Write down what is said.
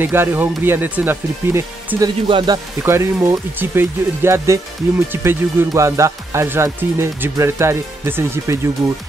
Senegal, Hongiriya ndetse na Philippine. Itsinda ry'u Rwanda rikaba ririmo ikipe rya D ririmo ikipe y'igihugu y'u Rwanda, Argentine, Gibraltar ndetse n'ikipe y'igihugu.